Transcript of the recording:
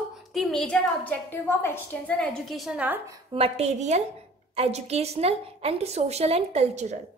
The major objective of extension education are material, educational and social and cultural.